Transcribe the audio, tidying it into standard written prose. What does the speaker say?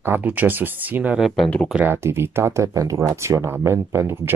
Aduce susținere pentru creativitate, pentru raționament, pentru